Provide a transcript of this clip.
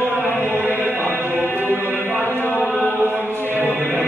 Amore, faccio Bruno, faccio Bruno.